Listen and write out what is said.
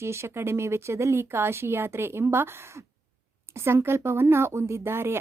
ವಿಶೇಷ ಕಡಿಮೆ ವೆಚ್ಚದಲ್ಲಿ ಕಾಶಿ ಯಾತ್ರೆ ಎಂಬ ಸಂಕಲ್ಪವನ್ನು ಹೊಂದಿದ್ದಾರೆ.